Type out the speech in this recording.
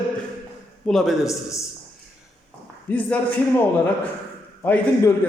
Bulabilirsiniz. Bizler firma olarak Aydın bölgesi.